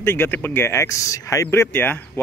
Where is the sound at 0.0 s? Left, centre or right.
Left.